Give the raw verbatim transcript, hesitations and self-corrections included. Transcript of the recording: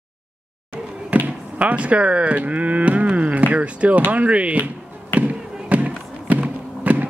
Oscar, mm, you're still hungry.